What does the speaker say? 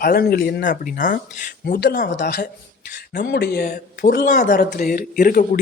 பலன்கள் என்ன அப்படின்னா, முதலாவதாக நம்முடைய பொருளாதாரத்தில் இருக்கக்கூடிய.